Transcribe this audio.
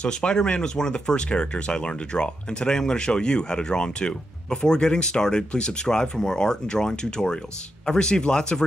So Spider-Man was one of the first characters I learned to draw, and today I'm going to show you how to draw him too. Before getting started, please subscribe for more art and drawing tutorials. I've received lots of